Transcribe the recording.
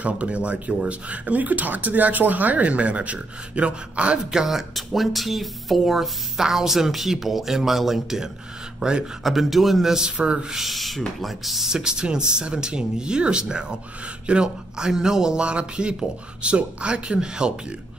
Company like yours. And you could talk to the actual hiring manager. You know, I've got 24,000 people in my LinkedIn, right? I've been doing this for, shoot, like 16, 17 years now. You know, I know a lot of people, so I can help you.